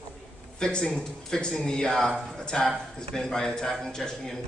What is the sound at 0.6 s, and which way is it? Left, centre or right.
A man's voice, centre.